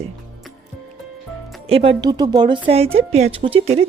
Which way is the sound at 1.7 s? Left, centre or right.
Right.